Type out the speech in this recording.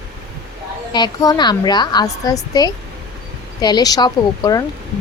এখন আমরা আস্তে আস্তে তেলে সব উপকরণ।